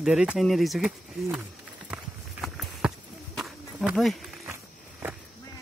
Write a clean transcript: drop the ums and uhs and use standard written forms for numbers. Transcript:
धेरै चाहिने रहेछ कि। अब।